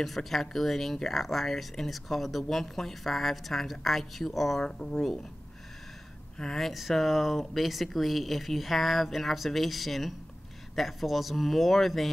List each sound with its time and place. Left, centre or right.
0.0 s speech: centre
4.6 s speech: centre
6.3 s speech: centre
6.6 s speech: centre